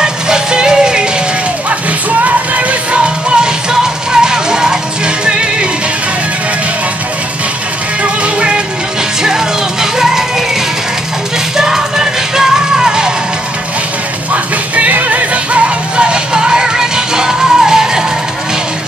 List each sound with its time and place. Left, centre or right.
0.0 s music: centre
2.2 s music: right
8.0 s music: right
9.2 s music: centre
11.5 s music: centre
14.3 s music: right; by 18.0 s centre